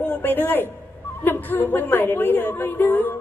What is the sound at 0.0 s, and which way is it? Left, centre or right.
A man's voice, left.